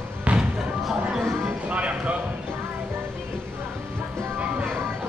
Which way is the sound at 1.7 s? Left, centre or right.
Right.